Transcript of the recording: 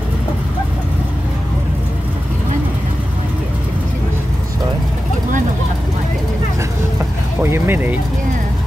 Sorry? Keep mine long enough, it might get vintage. What, your Mini? Yeah.